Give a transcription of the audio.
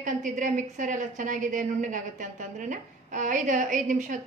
ಅಂತಿದ್ರೆ ಮಿಕ್ಸರ್ ಎಲ್ಲ ಚೆನ್ನಾಗಿದೆ, ನುಣ್ಣಗಾಗುತ್ತೆ ಅಂತಂದ್ರೆ 5 ನಿಮಿಷ.